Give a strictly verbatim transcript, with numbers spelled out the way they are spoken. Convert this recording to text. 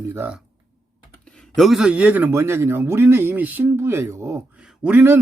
여기서 이 얘기는 뭔 얘기냐면 우리는 이미 신부예요. 우리는.